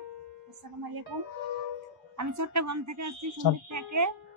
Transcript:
আসসালামু আলাইকুম, আমি চট্টগ্রাম থেকে আসছি, সন্দ্বীপ থেকে।